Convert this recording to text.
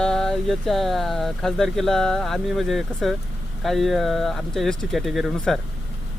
याच्या खासदारकीला आम्ही म्हणजे कसं काही आमच्या ST कॅटेगरीनुसार.